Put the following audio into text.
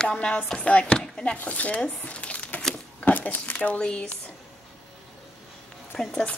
Dominoes because I like to make the necklaces. Got this Jolie's Princess.